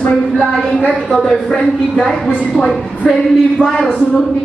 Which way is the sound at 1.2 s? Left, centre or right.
Centre.